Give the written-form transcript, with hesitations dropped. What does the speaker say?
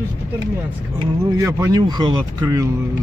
Армянского. Ну, я понюхал, открыл.